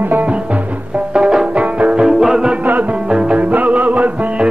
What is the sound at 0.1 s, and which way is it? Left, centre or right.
Music, right.